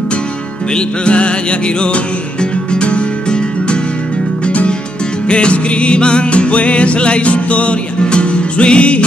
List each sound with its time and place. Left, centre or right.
0.7 s music: left
5.3 s music: left